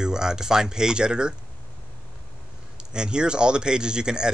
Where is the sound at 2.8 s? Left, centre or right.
Centre.